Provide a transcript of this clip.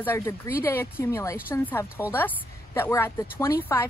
Our degree day accumulations have told us that we're at the 25%